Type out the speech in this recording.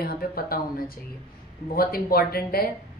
यहाँ पे पता होना चाहिए, बहुत इंपॉर्टेंट है।